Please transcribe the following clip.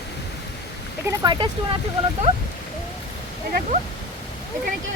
এখানে কয়টা স্টোন আছে বলো তো? এই দেখো, এখানে কেউ।